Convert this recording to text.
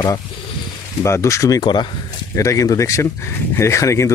বা দুষ্টুমি করা, এটা কিন্তু দেখছেন এখানে কিন্তু।